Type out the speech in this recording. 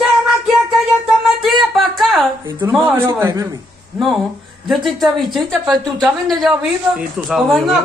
Aquí es que ella está metida para acá. ¿Y tú no me visitas, mami? No, yo te visito, pero tú sabes dónde yo vivo. Sí, tú sabes dónde yo vivo.